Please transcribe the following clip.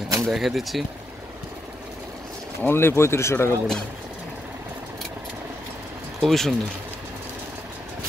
আমি দেখাই দিচ্ছি, অনলি 3500 টাকা পড়বে। খুবই সুন্দর।